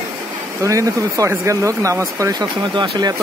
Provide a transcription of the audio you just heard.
তো উনি কিন্তু খুবই ফরেজগার লোক, নামাজ পড়ে সবসময়। তো আসলে এত